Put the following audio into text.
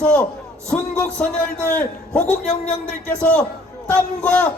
순국선열들, 호국영령들께서 땀과